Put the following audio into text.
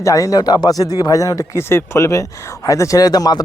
জানি না ওটা আব্বাস সিদ্দিকী ভাইজান ওটা কিসে খুলবে, হয়তো ছেলে হয়তো মাথা।